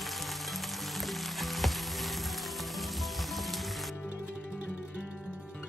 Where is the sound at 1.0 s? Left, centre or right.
Centre.